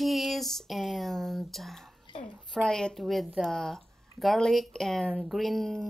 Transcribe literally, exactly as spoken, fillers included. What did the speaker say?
Cheese and fry it with the garlic and green.